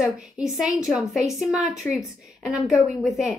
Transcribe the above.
So he's saying to you, I'm facing my truths and I'm going within.